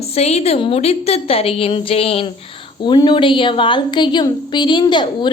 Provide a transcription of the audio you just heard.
செய்து முடித்து தருகின்றேன். உன்னுடைய வாழ்க்கையும் பிரிந்த.